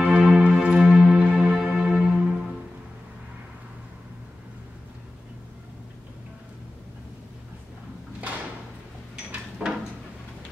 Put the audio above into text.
(no speech)